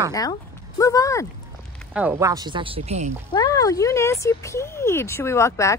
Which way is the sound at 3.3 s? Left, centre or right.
Centre.